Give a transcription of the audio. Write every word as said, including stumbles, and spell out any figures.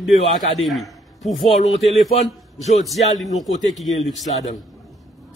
Deyò akademi pou vòlè yon telefòn, jodi a li nan kote ki gen liks ladan.